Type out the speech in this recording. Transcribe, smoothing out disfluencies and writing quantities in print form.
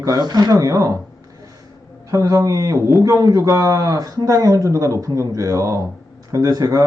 편성이요. 편성이 5경주가 상당히 혼전도가 높은 경주예요. 근데 제가